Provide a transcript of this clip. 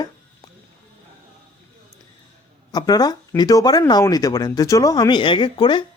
আপনারা নিতেও পারেন, নাও নিতে পারেন। তো চলো আমি এক এক করে।